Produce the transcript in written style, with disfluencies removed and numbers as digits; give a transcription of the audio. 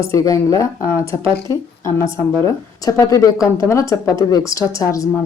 ಸಿಗಂಗಿಲ್ಲ. ಚಪಾತಿ, ಅನ್ನ, ಸಾಂಬಾರು. ಚಪಾತಿ ಬೇಕು ಅಂತಂದ್ರೆ ಚಪಾತಿದು ಎಕ್ಸ್ಟ್ರಾ ಚಾರ್ಜ್.